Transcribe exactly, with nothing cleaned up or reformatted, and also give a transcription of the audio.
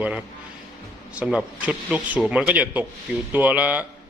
นะครับ สำหรับชุดลูกสูบมันก็จะตกอยู่ตัวละ